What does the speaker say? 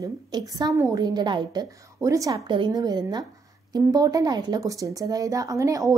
Exam oriented ആയിട്ട് ഒരു ചാപ്റ്ററിൽ നിന്ന് വരുന്ന ഇമ്പോർട്ടന്റ് ആയിട്ടുള്ള ക്വസ്റ്റ്യൻസ്, അതായത് അങ്ങനെ.